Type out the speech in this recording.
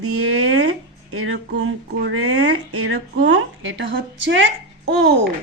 দিয়ে এরকম করে এরকম, এটা হচ্ছে ও।